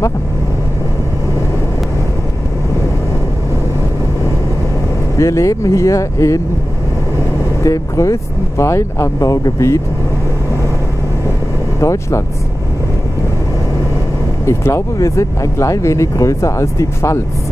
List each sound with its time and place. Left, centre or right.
5.1 s speech: left
7.6 s speech: left
11.8 s speech: left
14.4 s speech: left